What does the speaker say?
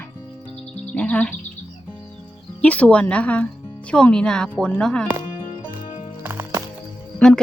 นะคะ ที่สวนนะคะ ช่วงนี้หน้าฝนเนาะค่ะ มันก็